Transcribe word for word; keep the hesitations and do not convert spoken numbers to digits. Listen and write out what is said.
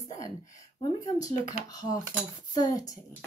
Then, when we come to look at half of thirty,